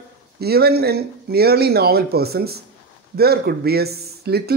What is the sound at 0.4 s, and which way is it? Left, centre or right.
A man's voice, right.